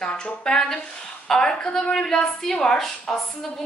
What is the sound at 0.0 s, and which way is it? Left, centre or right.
Speech, left.